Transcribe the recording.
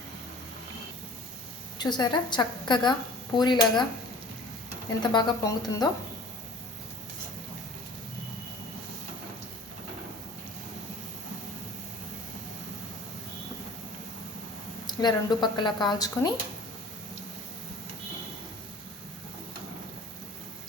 చూసారా, చక్కగా పూరిలాగా ఎంత బాగా పొంగుతుందో. ఇలా రెండు పక్కల కాల్చుకొని.